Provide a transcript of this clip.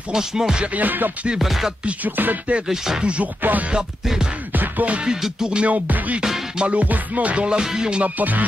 Franchement, j'ai rien capté, 24 piges sur cette terre et je suis toujours pas adapté. J'ai pas envie de tourner en bourrique. Malheureusement, dans la vie, on n'a pas toujours.